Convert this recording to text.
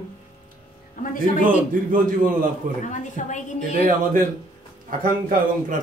আমাদের দীর্ঘ দীর্ঘ জীবন লাভ করেন, আমাদের সবাইকে নিয়ে এটাই আমাদের আকাঙ্ক্ষা এবং।